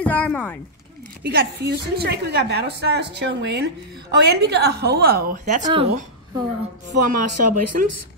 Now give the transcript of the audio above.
Armon. We got Fusion Strike, we got Battle Styles, Chilling Wayne. Oh, and we got a Ho-Oh. That's cool. Ho-Oh. From Celebrations.